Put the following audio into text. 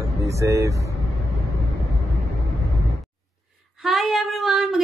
Be safe. Hi everyone!